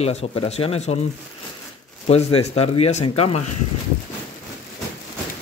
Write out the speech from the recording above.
Las operaciones son pues de estar días en cama.